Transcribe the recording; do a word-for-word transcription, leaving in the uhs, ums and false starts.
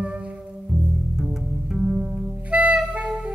(no speech)